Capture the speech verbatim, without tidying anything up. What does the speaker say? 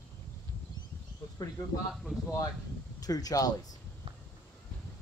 Looks pretty good, Bart. Looks like two Charlies.